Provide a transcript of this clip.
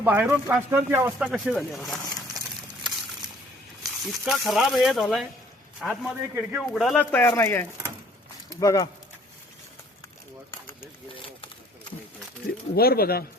बाहेरून प्लास्टरची अवस्था कशी झाली आहे बघा. इतका खराब हे झालाय, आतमध्ये खिडकी उघडायलाच तयार नाही आहे. बघा, वर बघा.